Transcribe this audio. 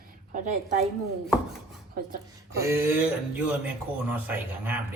ข้อยได้ไตหมู ข้อยจะ เออ อันอยู่แมคโครเนาะ ใส่ก็งามเด